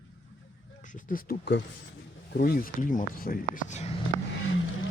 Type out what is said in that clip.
Шестиступка, круїз, клімат, все є.